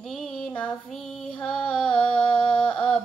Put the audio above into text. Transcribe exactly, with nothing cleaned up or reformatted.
فيها.